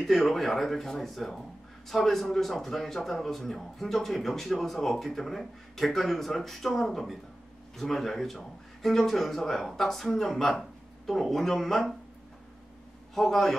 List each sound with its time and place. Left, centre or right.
0.0 s speech: centre
13.1 s speech: centre